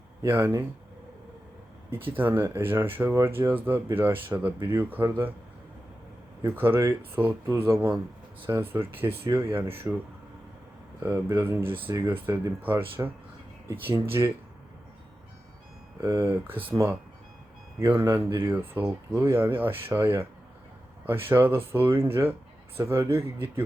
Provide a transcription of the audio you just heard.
Yani iki tane eşanjör var cihazda. Biri aşağıda, biri yukarıda. Yukarı soğuttuğu zaman sensör kesiyor. Yani şu biraz önce size gösterdiğim parça ikinci kısma yönlendiriyor soğukluğu. Yani aşağıya. Aşağıda soğuyunca bu sefer diyor ki git.